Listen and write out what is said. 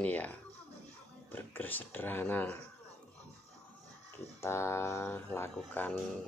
Ini ya, burger sederhana. Kita lakukan.